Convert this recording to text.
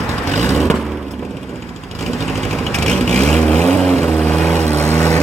(no speech)